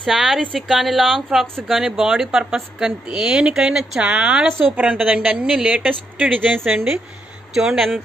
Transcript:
శారీస్ కానీ, long frocks కానీ, body purpose కానీ దేనికైనా చాలా సూపర్ ఉంటుందండి. అన్ని లేటెస్ట్ డిజైన్స్ అండి. చూడండి ఎంత.